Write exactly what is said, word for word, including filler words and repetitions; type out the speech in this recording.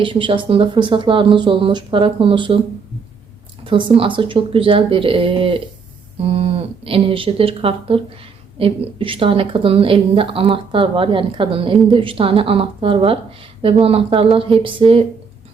Geçmiş aslında fırsatlarınız olmuş, para konusu. Tılsım ası çok güzel bir e, enerjidir, karttır. E, üç tane kadının elinde anahtar var. Yani kadının elinde üç tane anahtar var. Ve bu anahtarlar hepsi